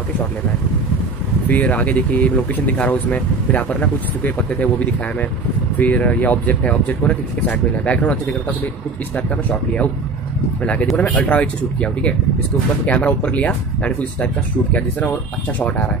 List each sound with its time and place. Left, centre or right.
1.5 s speech: left